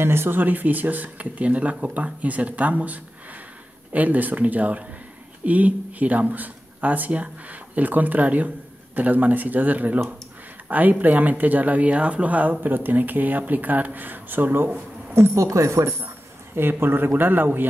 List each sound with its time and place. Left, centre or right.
0.0 s speech: right
0.4 s speech: right
15.3 s speech: right
16.5 s speech: right